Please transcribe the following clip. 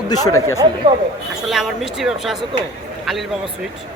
উদ্দেশ্যটা কি আসলে? আসলে আমার মিষ্টি ব্যবসা আছে তো, আলীর বাবা সুইট।